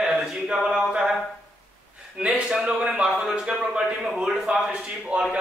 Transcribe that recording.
Elgin का बना होता है। नेक्स्ट हम लोगों ने मॉर्फोलॉजिकल प्रॉपर्टी में hold fast, Steve और क्या।